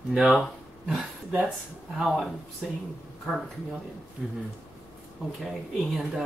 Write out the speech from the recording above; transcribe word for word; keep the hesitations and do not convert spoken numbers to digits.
No. That's how I'm seeing Karma Chameleon. Mm-hmm. Okay, and uh,